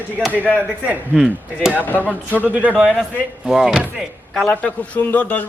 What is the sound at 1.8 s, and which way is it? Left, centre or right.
Speech, left.